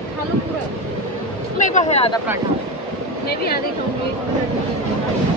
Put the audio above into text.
खा लो पूरा। मेरे पास है आधा पराठा। मैं भी आधे खाऊंगी।